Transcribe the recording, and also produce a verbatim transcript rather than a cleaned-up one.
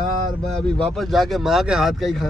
यार मैं अभी वापस जाके माँ के हाथ का ही खाना।